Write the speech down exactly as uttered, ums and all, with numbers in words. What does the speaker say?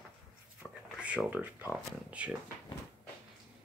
Fucking shoulders popping and shit.